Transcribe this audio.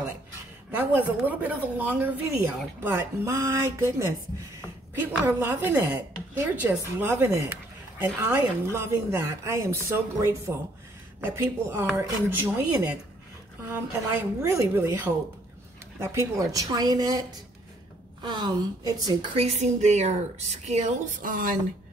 That was a little bit of a longer video, but my goodness, people are loving it. They're just loving it. And I am loving that. I am so grateful that people are enjoying it. And I really, really hope that people are trying it. It's increasing their skills on